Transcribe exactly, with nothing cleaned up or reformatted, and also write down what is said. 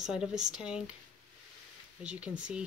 Side of his tank, as you can see,